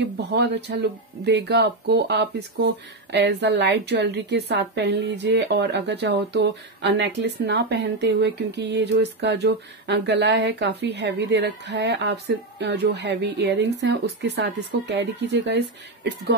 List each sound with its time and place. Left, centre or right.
0.0 s speech: right